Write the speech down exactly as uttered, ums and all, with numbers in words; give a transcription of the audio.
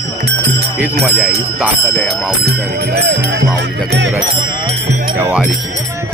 हीच मजा आहे, हीच ताकद आहे या माऊलीच्या रिंगणाची, माऊलीच्या गजराची, या वारीची.